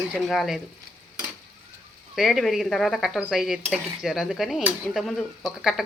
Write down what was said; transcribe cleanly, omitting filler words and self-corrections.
కొంచెం కాలేదు. రేటు పెరిగిన తర్వాత కట్టల సైజు అయితే తగ్గించారు. అందుకని ఇంతకుముందు ఒక కట్ట.